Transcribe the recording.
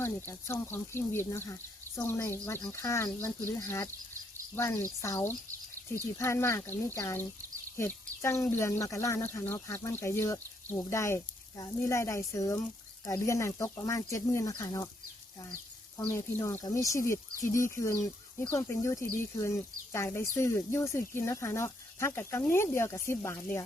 นี่ก็ส่งของคิงวีดเนาะค่ะส่งในวันอังคาร วันพฤหัส วันเสาร์ ที่ผ่านมาก็มีการเฮ็ดจังเดือนมกราเนาะค่ะเนาะผักมันก็เยอะปลูกได้ก็มีรายได้เสริมก็เดือนนั้นตกประมาณ70,000เนาะค่ะเนาะก็พ่อแม่พี่น้องก็มีชีวิตที่ดีขึ้น มีความเป็นอยู่ที่ดีขึ้น จากได้ซื้ออยู่ซื้อกินเนาะค่ะเนาะผักกับกำนิดเดียวกับ10 บาทเลย